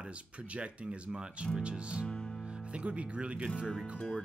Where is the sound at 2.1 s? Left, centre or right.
Left.